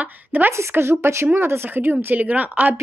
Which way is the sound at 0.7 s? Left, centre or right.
Right.